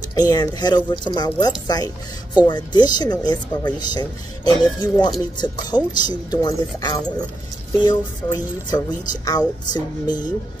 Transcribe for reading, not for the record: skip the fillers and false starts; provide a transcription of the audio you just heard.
And head over to my website for additional inspiration. And if you want me to coach you during this hour, feel free to reach out to me.